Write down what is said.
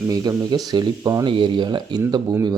மிக மிக செழிப்பான ஏரியாவில் இந்த பூமி.